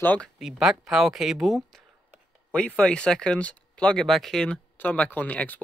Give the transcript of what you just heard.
Plug the back power cable, wait 30 seconds, plug it back in, turn back on the Xbox.